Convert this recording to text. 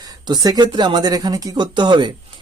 তো সেক্ষেত্রে আমাদের এখানে কি করতে হবে?